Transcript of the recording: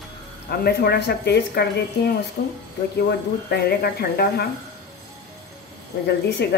अब मैं थोड़ा सा तेज़ कर देती हूँ उसको, क्योंकि वो दूध पहले का ठंडा था तो जल्दी से।